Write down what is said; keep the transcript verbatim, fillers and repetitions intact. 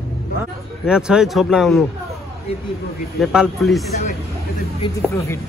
यहाँ छ है छोप्न आउनु नेपाल पुलिस। यति प्रफिट।